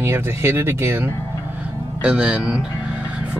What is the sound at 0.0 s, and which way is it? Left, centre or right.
Speech, right.